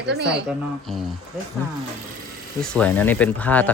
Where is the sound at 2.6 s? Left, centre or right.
Centre.